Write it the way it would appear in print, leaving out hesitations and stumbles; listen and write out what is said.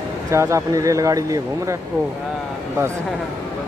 चाचा अपनी रेलगाड़ी लिए घूम रहे ओ बस।